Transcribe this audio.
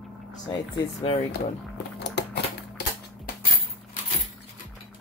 So it is very good.